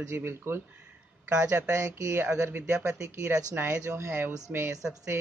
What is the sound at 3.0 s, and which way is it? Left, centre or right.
Speech, right.